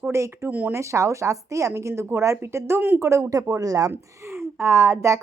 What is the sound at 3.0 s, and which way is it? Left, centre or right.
Speech, right.